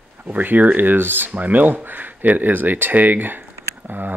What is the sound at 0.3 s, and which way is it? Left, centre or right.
Speech, right.